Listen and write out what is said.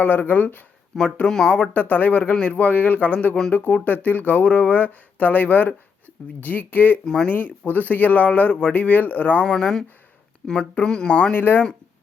மற்றும் மாவட்ட தலைவர்கள், நிர்வாகிகள் கலந்து கொண்டு கூட்டத்தில் கவுரவ தலைவர் ஜி.கே. மணி, பொதுச்செயலாளர் வடிவேல் ராவணன் மற்றும் மாநில.